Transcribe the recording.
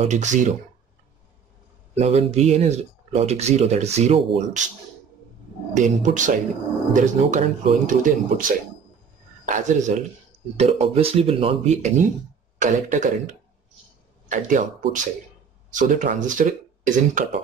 Logic 0. Now when Vin is logic 0, that is 0 volts, the input side, there is no current flowing through the input side. As a result, there obviously will not be any collector current at the output side. So the transistor is in cutoff.